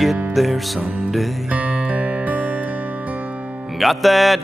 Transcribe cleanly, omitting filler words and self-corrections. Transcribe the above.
Get there someday. Got that.